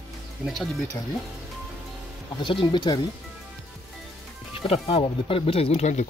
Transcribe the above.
Ina charge battery. After charging battery, ikipata power, the battery is going to run the